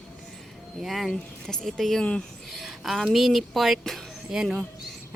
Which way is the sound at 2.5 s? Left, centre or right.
Centre.